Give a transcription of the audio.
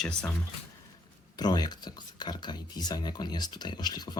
Sam projekt zegarka i design, jak on jest tutaj oszlifowany.